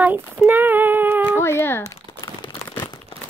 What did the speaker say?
Snap. Oh yeah.